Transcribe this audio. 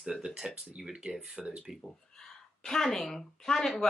The tips that you would give for those people? Planning. Plan it well.